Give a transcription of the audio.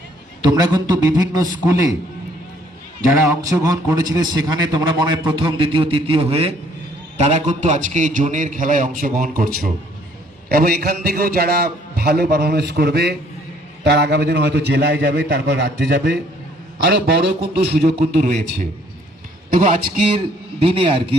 তোমরা কিন্তু বিভিন্ন স্কুলে যারা অংশগ্রহণ করেছিলে, সেখানে তোমরা মনে হয় প্রথম, দ্বিতীয়, তৃতীয় হয়ে তারা কিন্তু আজকে এই জোনের খেলায় অংশগ্রহণ করছো। এবং এখান থেকেও যারা ভালো পারফরমেন্স করবে, তার আগামী দিনে হয়তো জেলায় যাবে, তারপর রাজ্যে যাবে, আরো বড় কিন্তু সুযোগ কিন্তু রয়েছে। দেখো, আজকের দিনে আর কি।